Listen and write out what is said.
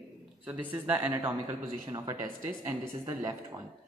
So this is the anatomical position of a testis and this is the left one.